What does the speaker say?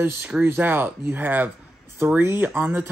Those screws out, you have 3 on the